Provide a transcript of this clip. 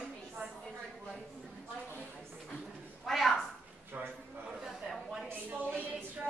What else? What about that 180? Exfoliants.